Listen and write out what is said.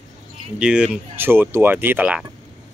ยืนโชว์ตัวที่ตลาด